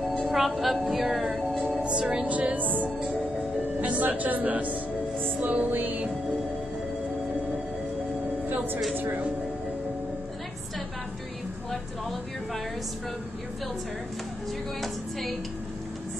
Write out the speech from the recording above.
Prop up your syringes and let them slowly filter through. The next step after you've collected all of your virus from your filter is you're going to take